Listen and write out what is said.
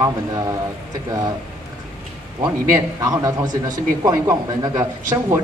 我们的这个往里面，然后呢，同时呢，顺便逛一逛我们那个生活。